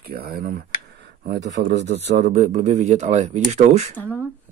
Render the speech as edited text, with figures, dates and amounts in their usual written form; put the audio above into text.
Já jenom, no je to fakt docela blbě vidět, ale vidíš to už? Ano.